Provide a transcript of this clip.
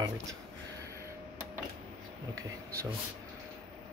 Okay, so.